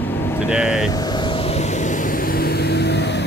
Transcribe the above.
Today.